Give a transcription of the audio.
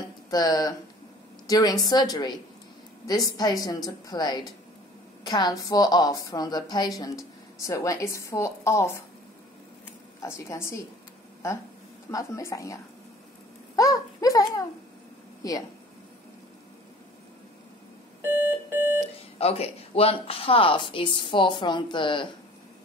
During surgery, this patient plate can fall off from the patient. So when it's fall off, as you can see, 啊，他妈怎么没反应啊？啊，没反应啊！Here. Okay, one half is fall from the.